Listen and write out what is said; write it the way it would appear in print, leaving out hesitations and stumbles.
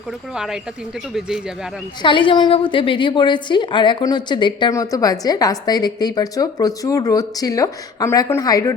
করে করে 2:30 3টে তো বেজেই যাবে আরামসে। শালি জামাইবাবুতে বেরিয়ে পড়েছি, আর এখন হচ্ছে 1:30টার মতো বাজে। রাস্তায় দেখতেই পারছো প্রচুর রোদ ছিল। আমরা এখন হাই রোড।